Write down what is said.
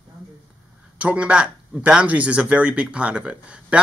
Talking about boundaries is a very big part of it.